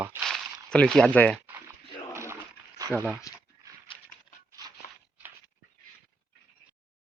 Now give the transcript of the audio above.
चल की आज जाया. चला.